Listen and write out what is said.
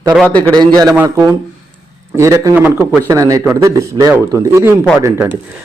తర్వాత ఇక్కడ ఏం చేయాలి, మనకు ఈ రకంగా మనకు క్వశ్చన్ అనేటువంటిది డిస్ప్లే అవుతుంది. ఇది ఇంపార్టెంట్ అండి.